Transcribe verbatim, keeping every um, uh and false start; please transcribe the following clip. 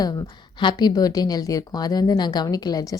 Happy பர்த்டேன்னு எழுதியிருக்கும். அது வந்து நான் கவனிக்கல. ஜஸ்ட்.